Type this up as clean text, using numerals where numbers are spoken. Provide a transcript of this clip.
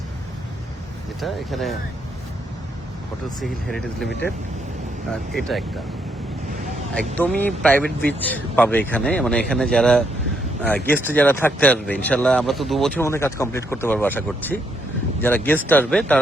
যেটা এখানে hotel C hill heritage limited. আর এটা একটা একদমই প্রাইভেট বিচ পাবে এখানে, মানে এখানে যারা গেস্ট যারা থাকতে আসবে, ইনশাল্লাহ আমরা তো 2 বছরের মধ্যে কাজ কমপ্লিট করতে পারবো আশা করছি। যারা গেস্ট আসবে তারা।